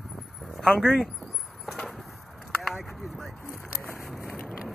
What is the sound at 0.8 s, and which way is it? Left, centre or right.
Speech, centre.